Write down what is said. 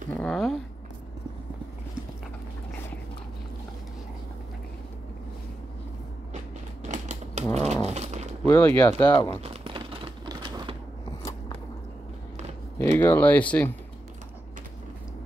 All right. Oh, Willie got that one. Here you go, Lacey.